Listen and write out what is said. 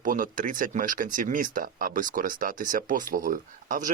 Понад 30 мешканців міста, аби скористатися послугою. А вже